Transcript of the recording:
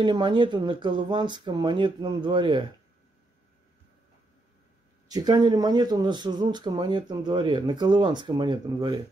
Монету на Колыванском монетном дворе. Чеканили монету на Сузунском монетном дворе, на Колыванском монетном дворе.